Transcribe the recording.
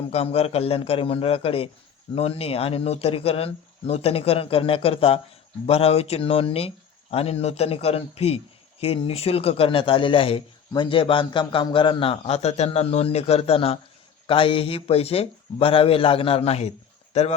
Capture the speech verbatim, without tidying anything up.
कामगार कल्याणकारी मंडळाकडे नोंदणी आणि नूतनीकरण नूतनीकरण करण्याकरता भरावयाची नोंदणी आणि नूतनीकरण फी ही निशुल्क करण्यात आलेली आहे. म्हणजे बांधकाम कामगारांना आता त्यांना नोंदणी करताना काहीही पैसे भरावे लागणार नाहीत. तर.